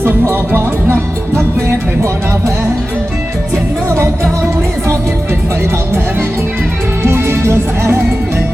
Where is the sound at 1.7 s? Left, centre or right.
Right.